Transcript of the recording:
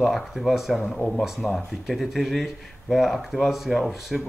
Aktivasiyanın olmasına diqqət yetiririk və aktivasiya ofisi.